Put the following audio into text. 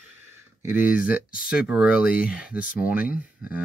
It is super early this morning.